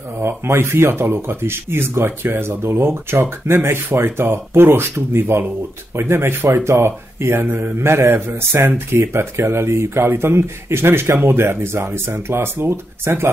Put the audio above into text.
A mai fiatalokat is izgatja ez a dolog, csak nem egyfajta poros tudnivalót, vagy nem egyfajta ilyen merev szent képet kell eléjük állítanunk, és nem is kell modernizálni Szent Lászlót. Szent